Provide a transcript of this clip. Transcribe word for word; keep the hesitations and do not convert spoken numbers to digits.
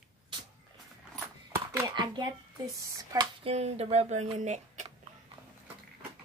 Then I got this perfume to rub on your neck.